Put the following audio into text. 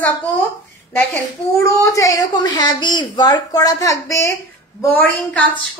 আপু। দেখেন, পুরোটা এরকম হেভি ওয়ার্ক করা থাকবে, বোরিং কাজ।